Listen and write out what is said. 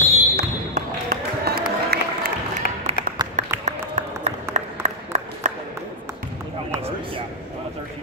That was, yeah.